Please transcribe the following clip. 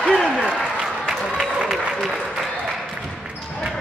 Get in there.